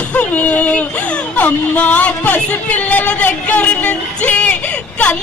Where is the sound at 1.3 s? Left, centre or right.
Left.